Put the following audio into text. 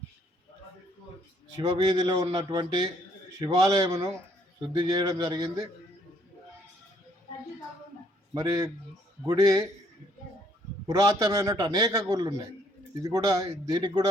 శివవీధిలో ఉన్నటువంటి శివాలయమును శుద్ధి చేయడం జరిగింది. మరి గుడి పురాతనమైన అనేక గుళ్ళు ఉన్నాయి. ఇది కూడా దీనికి కూడా.